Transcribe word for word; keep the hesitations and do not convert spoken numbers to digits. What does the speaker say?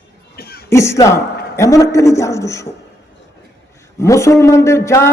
ইসলাম এমন একটা নীতি আদর্শ, মুসলমানদের যা।